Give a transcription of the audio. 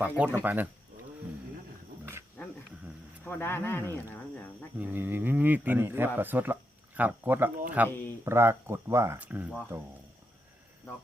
ปลากดลงไปเนอะ นั่นธรรมดาหน้านี่นะมันจะนัก นี่นี่นี่นี่ตีน อันนี้แอปประสดละ ครับ ปรากฏละ ครับ ปรากฏว่า โต ดอก